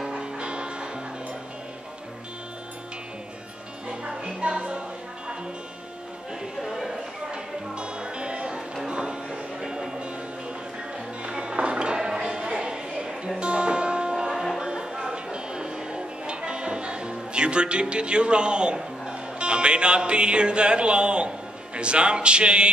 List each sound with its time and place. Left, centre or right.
0.1 s music: right
3.9 s music: right
6.6 s a sound: centre
7.2 s music: right
11.2 s music: right
21.7 s speech: right